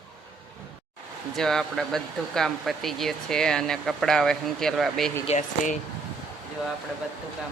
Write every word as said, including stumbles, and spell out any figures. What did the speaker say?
જો આપણે બધું કામ પતી ગયું છે અને કપડાં હવે હંકેલવા બેસી ગયા છે. જો આપણે બધું કામ.